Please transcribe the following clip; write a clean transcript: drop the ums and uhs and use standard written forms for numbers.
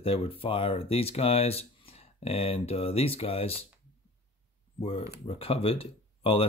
They would fire at these guys, and these guys were recovered. Oh,